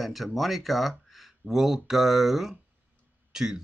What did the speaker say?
Santa Monica will go to